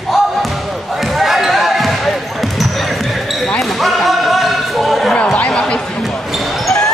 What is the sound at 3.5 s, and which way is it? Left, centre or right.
Basketball bounce, centre.